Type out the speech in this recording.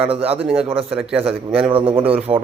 അത് നിങ്ങൾക്ക് ഇവിടെ സെലക്ട് ചെയ്യാൻ സാധിക്കും. ഞാനിവിടെ ഒന്നുകൊണ്ട് ഒരു ഫോട്ടോ.